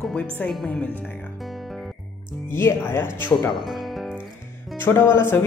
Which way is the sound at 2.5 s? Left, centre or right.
Left.